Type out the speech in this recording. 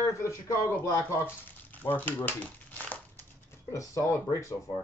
For the Chicago Blackhawks, marquee rookie. It's been a solid break so far.